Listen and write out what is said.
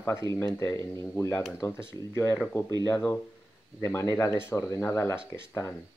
Fácilmente en ningún lado. Entonces yo he recopilado de manera desordenada las que están.